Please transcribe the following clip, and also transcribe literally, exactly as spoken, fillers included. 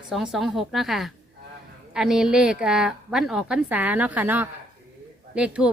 สองสองหกนะคะ อันนี้เลขอ่าวันออกพรรษาเนาะค่ะเนาะ เลขทูบ